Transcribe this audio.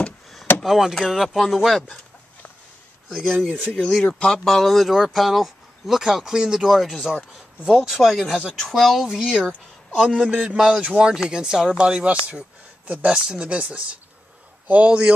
I wanted to get it up on the web. Again, you can fit your liter pop bottle in the door panel. Look how clean the door edges are. Volkswagen has a 12-year unlimited mileage warranty against outer body rust through. The best in the business. All the